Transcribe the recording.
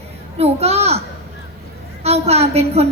หนูก็เอาความเป็นคน